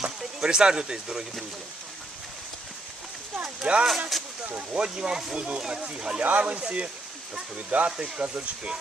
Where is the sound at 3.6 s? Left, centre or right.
Centre.